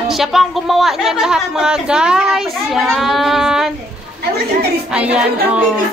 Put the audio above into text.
Siya pa ang gumawa niyan lahat, mga guys. Yan. Ayan, oh.